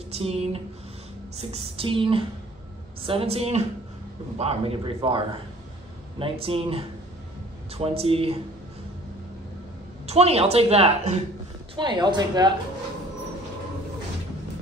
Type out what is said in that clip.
15, 16, 17. Wow, we're making it pretty far. 19, 20, 20, I'll take that. 20, I'll take that.